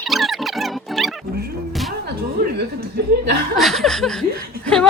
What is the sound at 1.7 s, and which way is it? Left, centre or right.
Music, centre.